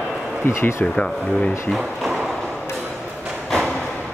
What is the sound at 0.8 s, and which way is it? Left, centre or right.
Speech, centre.